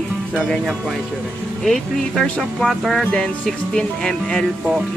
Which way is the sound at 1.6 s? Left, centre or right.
Centre.